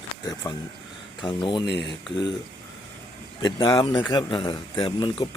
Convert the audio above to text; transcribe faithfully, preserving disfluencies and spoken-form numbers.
แต่ฝั่งทางโน้นนี่คือ เป็นน้ำนะครับนะแต่มันก็